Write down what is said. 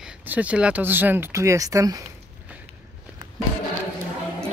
Trzecie lato z rzędu tu jestem.